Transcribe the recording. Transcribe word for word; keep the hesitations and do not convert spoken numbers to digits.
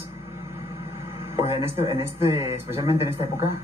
O sea, en este, en este, especialmente en esta época,